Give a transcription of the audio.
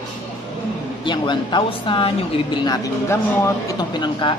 Yung 1,000, yung ibibili natin yung gamot, itong pinangka.